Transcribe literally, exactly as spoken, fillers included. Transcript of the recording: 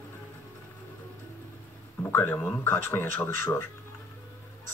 Bukalemun kaçmaya çalışıyor.